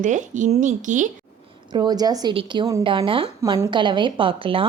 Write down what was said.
இன்னைக்கு ரோஜா செடிக்கு உண்டான மண்கலவை பார்க்கலாம்.